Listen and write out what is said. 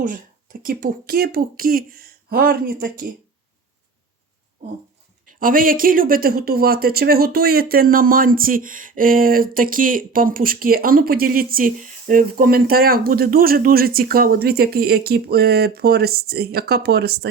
Дуже такі пухкі, пухкі, гарні такі. О. А ви які любите готувати? Чи ви готуєте на манці такі пампушки? Ану поділіться в коментарях, буде дуже-дуже цікаво. Дивіться, яка пориста.